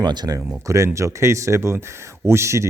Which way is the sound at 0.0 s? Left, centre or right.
Right.